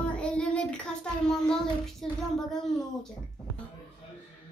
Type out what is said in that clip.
Ellerine birkaç tane mandal yapıştıracağım. Bakalım ne olacak.